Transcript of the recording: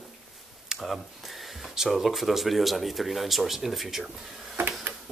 So look for those videos on E39 Source in the future.